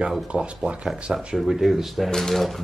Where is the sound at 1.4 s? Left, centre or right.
Centre.